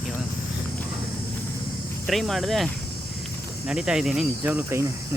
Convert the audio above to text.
Try ಮಾಡಿದೆ, ನಡೀತಾ ಇದ್ದೀನಿ. ನಿಜವಾಗ್ಲೂ ಕೈ.